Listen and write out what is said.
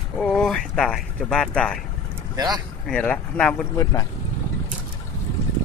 โอ้ยตายจะบ้าตาย เห็นปะ เห็นละหน้ามืดๆหน่อย